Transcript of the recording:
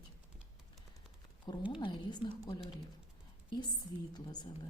Крона різних кольорів. І світло-зелений.